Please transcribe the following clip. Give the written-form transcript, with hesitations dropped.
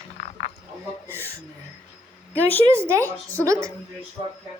Allah korusun ya. Görüşürüz de Suluk. Başımızda bunca iş varken.